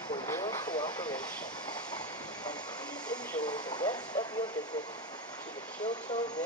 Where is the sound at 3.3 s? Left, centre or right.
Centre.